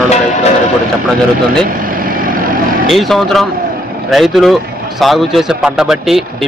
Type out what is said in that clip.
రైతులందరికీ కూడా చెప్పడం జరుగుతుంది. ఈ సంవత్సరం రైతులు సాగు చేసే పంట బట్టి.